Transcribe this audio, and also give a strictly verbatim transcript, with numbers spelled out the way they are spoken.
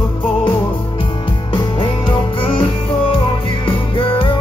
Boy. Ain't no good for you, girl.